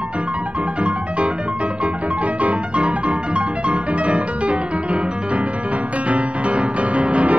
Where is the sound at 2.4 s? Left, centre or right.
Right.